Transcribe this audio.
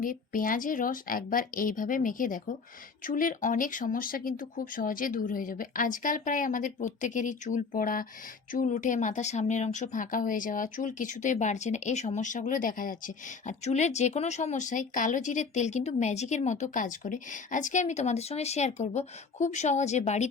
পেঁয়াজের রস একবার এইভাবে মেখে দেখো, চুলের অনেক সমস্যা কিন্তু খুব সহজে দূর হয়ে যাবে। আজকাল প্রায় আমাদের প্রত্যেকেরই চুল পড়া, চুল উঠে মাথার সামনের অংশ ফাঁকা হয়ে যাওয়া, চুল কিছুতেই বাড়ছে না, এই সমস্যাগুলো দেখা যাচ্ছে। আর চুলের যে কোনো সমস্যায় কালো জিরের তেল কিন্তু ম্যাজিকের মতো কাজ করে। আজকে আমি তোমাদের সঙ্গে শেয়ার করব খুব সহজে বাড়ি।